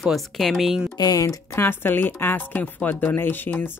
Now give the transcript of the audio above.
For scamming and constantly asking for donations.